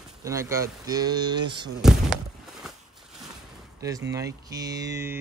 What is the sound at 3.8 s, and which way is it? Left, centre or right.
Speech, centre.